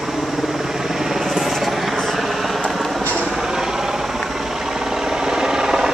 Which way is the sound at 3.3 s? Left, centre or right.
Centre.